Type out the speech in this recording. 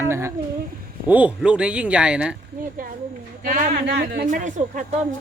นะฮะ โอ้ลูกนี้ยิ่งใหญ่นะ นี่จะเอาลูกนี้เพราะว่ามันไม่ได้สุกค่ะต้น